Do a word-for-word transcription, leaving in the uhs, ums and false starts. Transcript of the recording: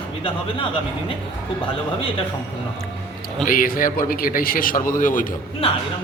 অসুবিধা হবে না। আগামী দিনে খুব ভালোভাবে এটা সম্পূর্ণ হবে। এই এসআইআর পর্বে কি এটাই শেষ সর্বদলীয় বৈঠক? না, এরকম।